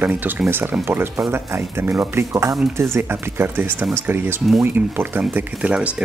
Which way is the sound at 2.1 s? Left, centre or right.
Right.